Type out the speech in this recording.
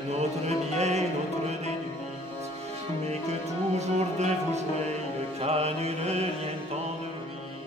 Notre bien, notre déduite, mais que toujours de vous jouer, qu'à nul rien t'en.